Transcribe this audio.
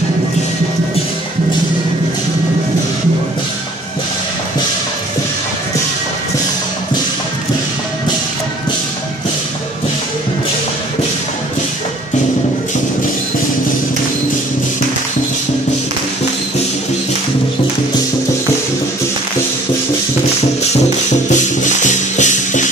(no speech)